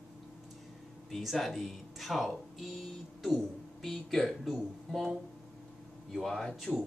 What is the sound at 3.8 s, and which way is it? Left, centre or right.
Speech, centre.